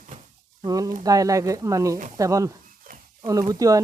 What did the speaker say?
গায়ে লাগে, মানে তেমন অনুভূতি হয়।